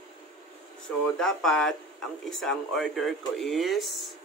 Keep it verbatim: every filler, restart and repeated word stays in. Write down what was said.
So, dapat, ang isang order ko is